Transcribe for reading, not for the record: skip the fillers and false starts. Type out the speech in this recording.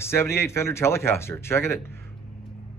78 Fender Telecaster. Check it out.